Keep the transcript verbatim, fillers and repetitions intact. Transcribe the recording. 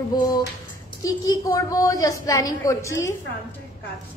কি কি করব, জাস্ট প্ল্যানিং করছি। ফ্রন্টের কাজ।